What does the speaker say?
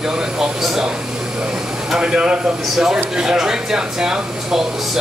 Donut called the Cellar. Have a donut called the Cellar? There's a drink downtown. It's called the Cellar.